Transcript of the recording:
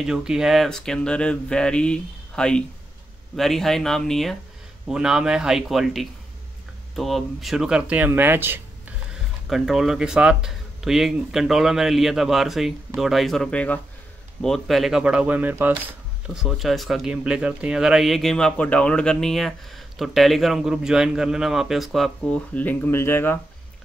जो कि है उसके अंदर very high, very high नाम नहीं है, वो नाम है हाई क्वालिटी। तो अब शुरू करते हैं मैच कंट्रोलर के साथ। तो ये कंट्रोलर मैंने लिया था बाहर से ही, 200-250 रुपये का, बहुत पहले का पड़ा हुआ है मेरे पास, तो सोचा इसका गेम प्ले करते हैं। अगर ये गेम आपको डाउनलोड करनी है तो Telegram group join कर लेना, वहाँ पे उसको आपको लिंक मिल जाएगा।